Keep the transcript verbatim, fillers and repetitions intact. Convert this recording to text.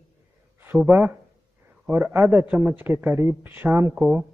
सुबह और आधा चम्मच के करीब शाम को।